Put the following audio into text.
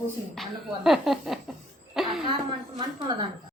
మన్నుపోదు. కారం అంటే మంటున్నదంట.